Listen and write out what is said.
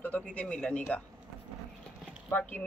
तो किते मिला नहीं गा। बाकी।